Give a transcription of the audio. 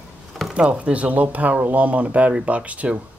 Oh, there's a low power alarm on the battery box too.